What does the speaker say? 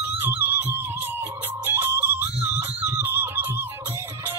(no speech)